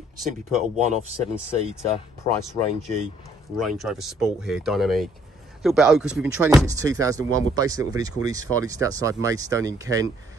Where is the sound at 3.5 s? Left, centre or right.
Centre.